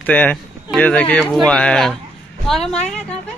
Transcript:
हैं। ये देखिए बुआ है। और हम आए हैं कहाँ पे?